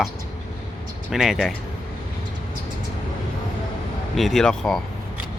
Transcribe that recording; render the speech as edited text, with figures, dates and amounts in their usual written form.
ไม่แน่ใจ นี่ที่ล็อกคอ